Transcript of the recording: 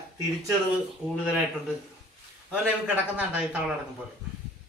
തിരിച്ചറിവ് കൂടുതലായിട്ടുണ്ട്. അതുപോലെ ഇവ കിടക്കുന്നുണ്ടായി തവള കിടക്കും പോലെ.